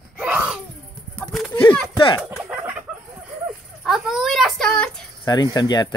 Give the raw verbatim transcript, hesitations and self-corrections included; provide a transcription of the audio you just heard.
Te! Apa, újra start! Szerintem gyertek.